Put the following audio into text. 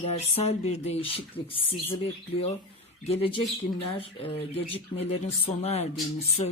Kadersel bir değişiklik sizi bekliyor. Gelecek günler gecikmelerin sona erdiğini söylüyor.